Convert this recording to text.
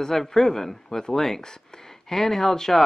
As I've proven with links, handheld shot.